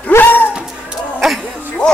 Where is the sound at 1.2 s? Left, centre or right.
Centre.